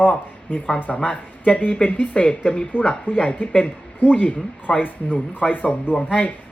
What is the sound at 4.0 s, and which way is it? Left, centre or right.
Speech, left.